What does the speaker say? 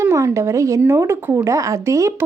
ஆண்டவரே என்னோடு கூட அதே.